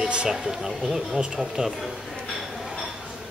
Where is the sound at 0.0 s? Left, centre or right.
Right.